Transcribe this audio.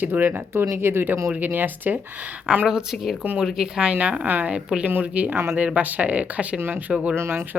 দূরে না। তো উনি গিয়ে দুইটা মুরগি নিয়ে আসছে। আমরা হচ্ছে কি এরকম মুরগি খাই না, পল্লী মুরগি। আমাদের বাসায় খাসির মাংস, গরুর মাংস।